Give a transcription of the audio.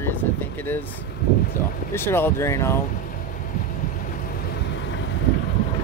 I think it is. So it should all drain out.